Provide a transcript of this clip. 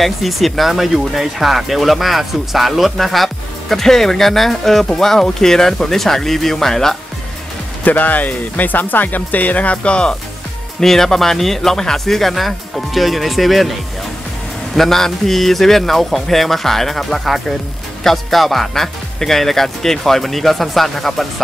ง 40 นะมาอยู่ในฉากไดโอรามาสุสานรถนะครับ ก็เท่เหมือนกันนะ เออผมว่าโอเคนะ ผมได้ฉากรีวิวใหม่ละ จะได้ไม่ซ้ำซากจำเจนะครับ ก็ นี่นะประมาณนี้ลองไปหาซื้อกันนะ ผมเจออยู่ในเซเว่น นานๆทีเซเว่นเอาของแพงมาขายนะครับ ราคาเกิน 99 บาทนะ ยังไงรายการสเกนคอยวันนี้ก็สั้นๆนะครับวัน